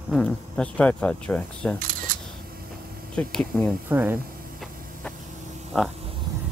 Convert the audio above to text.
That's tripod track, so should keep me in frame. Ah.